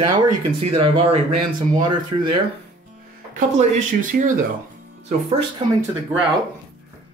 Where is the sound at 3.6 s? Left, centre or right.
Right.